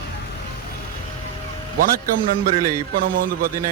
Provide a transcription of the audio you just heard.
வணக்கம் நண்பர்களே, இப்போ நம்ம வந்து பார்த்தீங்கன்னா